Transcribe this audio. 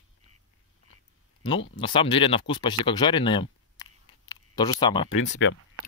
Ну, на самом деле, на вкус почти как жареные. То же самое, в принципе.